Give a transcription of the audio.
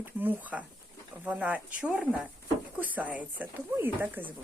Муха. Вона чорна і кусається, тому її так і звуть.